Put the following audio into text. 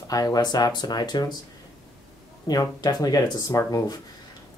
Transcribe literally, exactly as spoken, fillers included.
iOS apps and iTunes, you know, definitely get it. It's a smart move.